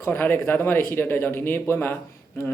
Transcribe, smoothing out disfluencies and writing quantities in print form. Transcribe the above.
ခေါ်ထားတဲ့ကစားသမားတွေရှိတဲ့အတွက်ကြောင့်ဒီနေ့ပွဲမှာ